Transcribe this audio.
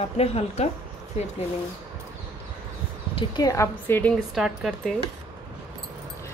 आपने हल्का शेप ले लेंगे, ठीक है। अब शेडिंग स्टार्ट करते हैं।